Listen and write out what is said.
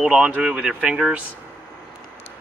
Hold on to it with your fingers.